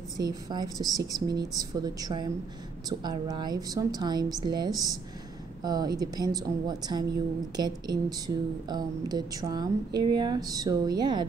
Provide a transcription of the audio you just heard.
Say 5 to 6 minutes for the tram to arrive, sometimes less. It depends on what time you get into the tram area. So yeah.